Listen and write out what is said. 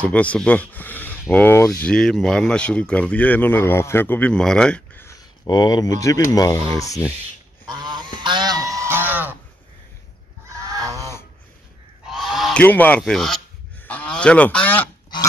सुबह सुबह और ये मारना शुरू कर दिया इन्होंने। राफिया को भी मारा है और मुझे भी मारा है इसने। क्यों मारते हो? चलो।